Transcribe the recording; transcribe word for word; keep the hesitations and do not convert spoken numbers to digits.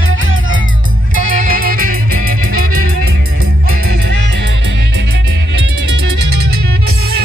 (no speech)